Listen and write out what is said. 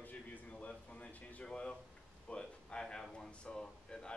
Luxury of using a lift when they change their oil, but I have one, so I